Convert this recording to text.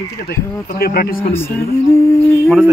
तपाईँले प्र्याक्टिस गर्नु मिल्छ नि मनोज।